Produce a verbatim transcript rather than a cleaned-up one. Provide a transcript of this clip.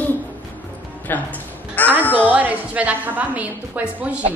Pronto. Agora a gente vai dar acabamento com a esponjinha.